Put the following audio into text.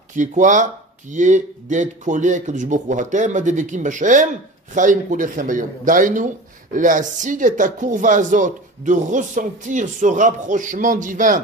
Qui est quoi? Qui est d'être collé avec Kadosh Baruch Hu. Hatem adevekim Hashem, Chaim kulechem bayom. Dainu, la sig et kurva azot, de ressentir ce rapprochement divin.